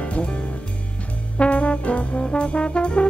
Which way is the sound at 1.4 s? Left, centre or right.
Left.